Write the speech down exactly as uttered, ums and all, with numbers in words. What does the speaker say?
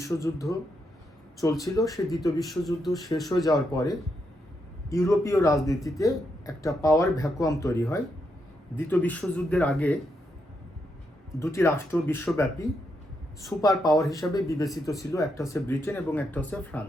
বিশ্বযুদ্ধ চলছিল, সেই দ্বিতীয় বিশ্বযুদ্ধ শেষ হয়ে যাওয়ার পরে ইউরোপীয় রাজনীতিতে একটা পাওয়ার ভ্যাকুয়াম তৈরি হয়। দ্বিতীয় বিশ্বযুদ্ধের আগে দুটি রাষ্ট্র বিশ্বব্যাপী সুপার পাওয়ার হিসাবে বিবেচিত ছিল, একটা হচ্ছে ব্রিটেন এবং একটা হচ্ছে ফ্রান্স।